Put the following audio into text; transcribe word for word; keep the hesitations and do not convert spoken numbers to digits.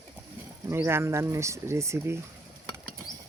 মানে রান্নার রেসিপি।